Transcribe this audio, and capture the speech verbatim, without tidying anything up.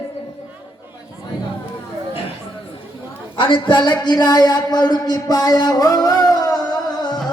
आणि चला किराया पडू की पाया हो.